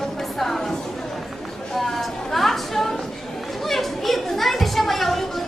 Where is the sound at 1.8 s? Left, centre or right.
Centre.